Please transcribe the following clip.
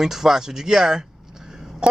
Muito fácil de guiar.